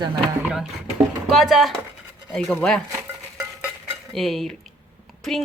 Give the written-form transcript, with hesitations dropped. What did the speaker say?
이런 과자, 이거 뭐야? 예,.